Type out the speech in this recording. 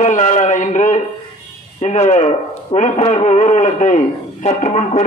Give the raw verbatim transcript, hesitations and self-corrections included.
முதல் நாளான இன்று இந்த விழிப்புணர்வு ஊர்வலத்தை சற்று முன்.